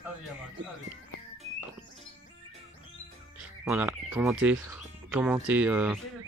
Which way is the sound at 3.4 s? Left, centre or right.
Centre.